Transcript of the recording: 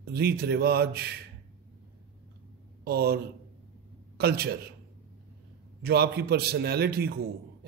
रीत रिवाज और कल्चर जो आपकी पर्सनैलिटी को।